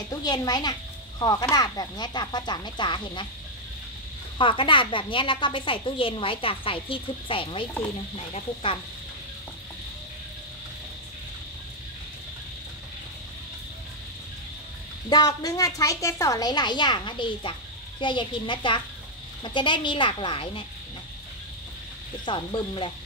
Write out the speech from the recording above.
ตู้เย็นไว้น่ะห่อกระดาษแบบนี้จ้ะพ่อจ๋าแม่จ๋าเห็นนะ ห่อกระดาษแบบนี้แล้วก็ไปใส่ตู้เย็นไว้จ้ะใส่ที่ทึบแสงไว้อีกทีนึงไหนนะผู้กัน ดอกนึงอะใช้เกสรหลายๆอย่างอะดีจ้ะเชื่อยายพินนะจ๊ะ มันจะได้มีหลากหลายเนี่ยนะ เกสรบึมเลย